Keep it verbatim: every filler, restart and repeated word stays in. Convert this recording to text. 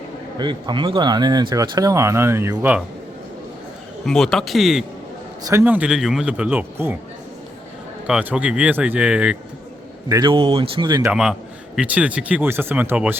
여기 박물관 안에는 제가 촬영을 안 하는 이유가 뭐 딱히 설명드릴 유물도 별로 없고, 그러니까 저기 위에서 이제 내려온 친구들인데 아마 위치를 지키고 있었으면 더 멋있.